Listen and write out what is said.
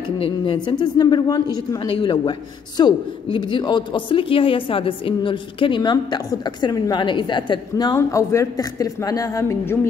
لكن sentence number 1 اجت معنا يلوح. So اللي بدي أوصل لك إياها يا سادس انه الكلمة تاخذ أكثر من معنى، إذا اتت noun أو verb تختلف معناها من جملة.